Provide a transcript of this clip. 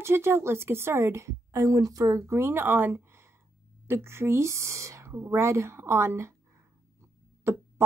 Chit chat, let's get started. I went for green on the crease, red on the